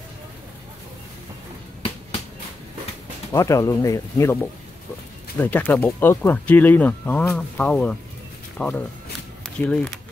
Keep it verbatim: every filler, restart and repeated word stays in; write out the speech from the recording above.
Quá trời luôn này, như là bột đây chắc là bột ớt quá, chili nè, đó, power powder chili.